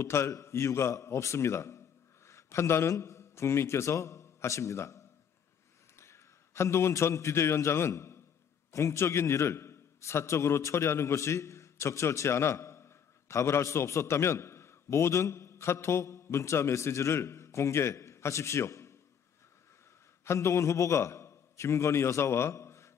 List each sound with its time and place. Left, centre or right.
0.0 s a man's voice: left
20.2 s a man's voice: left